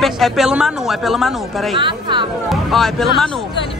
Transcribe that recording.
É pelo Manu, é pelo Manu, peraí. Ah, tá. Ó, é pelo Manu.